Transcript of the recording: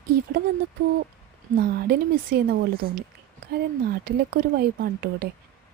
ഇവിടെ വന്നപ്പോൾ നാടിനെ മിസ് ചെയ്യുന്ന പോലെ തോന്നി. കാര്യം നാട്ടിലൊക്കെ ഒരു വൈബാണ് കേട്ടോ ഇവിടെ.